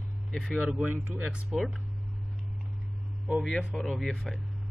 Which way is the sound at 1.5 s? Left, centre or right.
Centre.